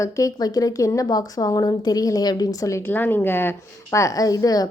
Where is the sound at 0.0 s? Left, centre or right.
Left.